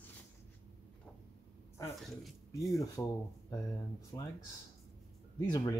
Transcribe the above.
Absolutely beautiful flags. These are really